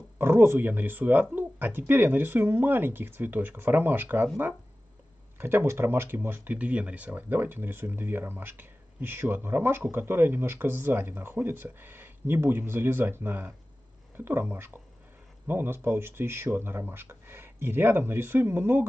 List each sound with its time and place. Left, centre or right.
0.2 s speech: right
5.4 s speech: right